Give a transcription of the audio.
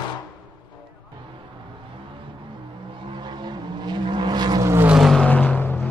(no speech)